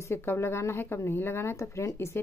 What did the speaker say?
इसे कब लगाना है कब नहीं लगाना है। तो फ्रेंड इसे।